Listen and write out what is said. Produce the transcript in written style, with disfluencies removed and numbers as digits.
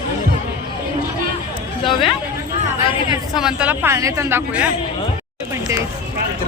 जाऊया समंताला पाळणे तर दाखवूया. भंडे.